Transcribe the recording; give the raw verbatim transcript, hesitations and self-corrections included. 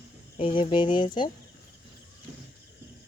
এই যে বেরিয়েছে।